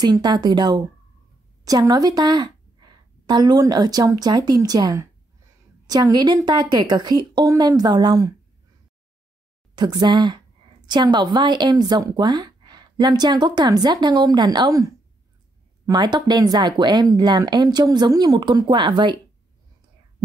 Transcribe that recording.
Xin ta từ đầu. Chàng nói với ta, ta luôn ở trong trái tim chàng. Chàng nghĩ đến ta kể cả khi ôm em vào lòng. Thực ra, chàng bảo vai em rộng quá, làm chàng có cảm giác đang ôm đàn ông. Mái tóc đen dài của em làm em trông giống như một con quạ vậy.